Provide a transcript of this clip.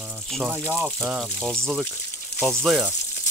Şu an Bundan yağ akıyor. Ha, fazlalık. Fazla yağ.